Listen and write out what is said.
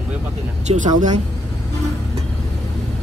Triệu 6 thôi anh.